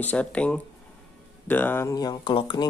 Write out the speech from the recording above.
Setting, dan yang clock ini.